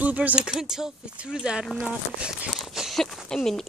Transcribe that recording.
Bloopers, I couldn't tell if I threw that or not. I'm an